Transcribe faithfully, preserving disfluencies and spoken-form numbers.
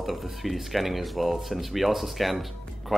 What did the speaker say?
Of the three D scanning as well, since we also scanned quite